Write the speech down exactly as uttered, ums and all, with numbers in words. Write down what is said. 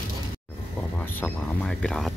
Ova salama je gratis.